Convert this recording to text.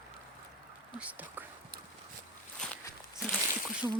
Ось так. Зараз покажу вам.